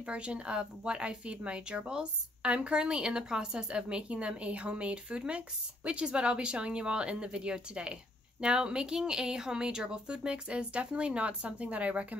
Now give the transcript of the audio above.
Version of what I feed my gerbils. I'm currently in the process of making them a homemade food mix, which is what I'll be showing you all in the video today. Now, making a homemade gerbil food mix is definitely not something that I recommend.